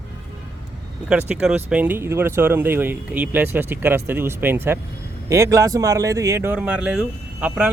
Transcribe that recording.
ఇక్కడ స్టిక్కర్ ఊసిపోయింది. ఇది కూడా షోరూమ్ది. ఈ ప్లేస్లో స్టిక్కర్ వస్తుంది, ఊసిపోయింది సార్. ఏ గ్లాసు మారలేదు, ఏ డోర్ మారలేదు. అప్రాన్.